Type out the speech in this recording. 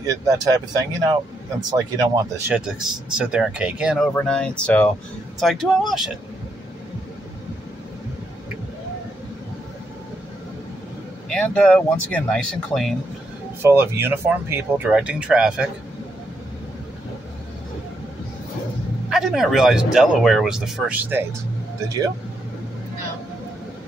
That type of thing. You know, it's like you don't want the shit to sit there and cake in overnight. So it's like, do I wash it? And once again, nice and clean, full of uniformed people directing traffic. I did not realize Delaware was the first state. Did you? No.